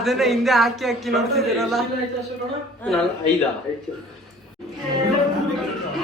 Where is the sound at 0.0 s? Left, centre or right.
Centre.